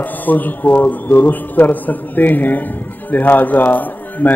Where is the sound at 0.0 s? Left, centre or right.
Left.